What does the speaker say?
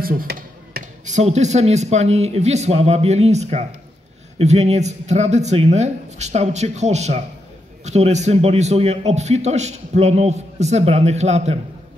Sołtysem jest pani Wiesława Bielińska. Wieniec tradycyjny w kształcie kosza, który symbolizuje obfitość plonów zebranych latem.